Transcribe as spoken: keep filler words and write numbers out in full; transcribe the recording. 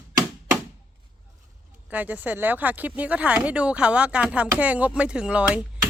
ใกล้จะเสร็จแล้วค่ะ คลิปนี้ก็ถ่ายให้ดูค่ะว่าการทำแค่งบไม่ถึงร้อย